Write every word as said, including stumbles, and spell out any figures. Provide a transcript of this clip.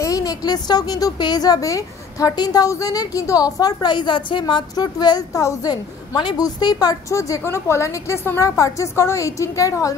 এই নেকলেসটাও কিন্তু পেয়ে যাবে থার্টিন থাউজেন্ডের, কিন্তু অফার প্রাইস আছে মাত্র টুয়েলভ থাউজেন্ড। মানে বুঝতেই পারছো, যে কোনো পলা নেকলেস তোমরা পারচেস করো এইটিন ক্যারেট।